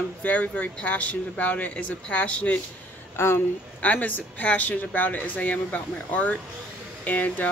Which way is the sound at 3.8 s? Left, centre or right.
Left.